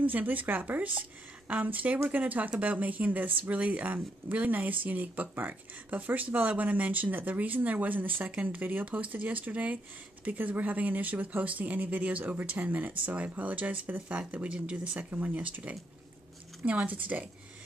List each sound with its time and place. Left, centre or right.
0.0 s speech: right
5.3 s speech: right
5.9 s speech: right